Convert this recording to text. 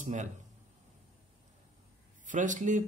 Smell. Freshly